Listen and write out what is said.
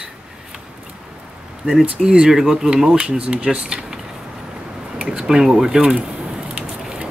Then it's easier to go through the motions and just explain what we're doing.